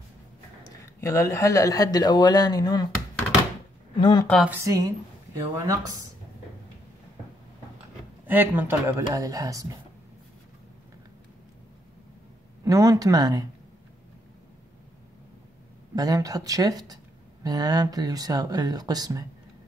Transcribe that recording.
يلا هلا الحد الأولاني نون قاف سين اللي هو نقص، هيك بنطلعه بالآلة الحاسبة. نون 8، بعدين بتحط shift من علامة اليساوي القسمة.